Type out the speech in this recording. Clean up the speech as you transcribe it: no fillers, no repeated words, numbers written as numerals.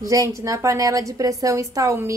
Gente, na panela de pressão está o